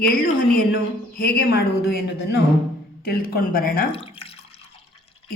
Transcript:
ಎಳ್ಳು ಹನಿಯನ್ನು ಹೇಗೆ ಮಾಡುವುದು ಎನ್ನುವುದನ್ನು ತಿಳಿದುಕೊಂಡು ಬರೋಣ.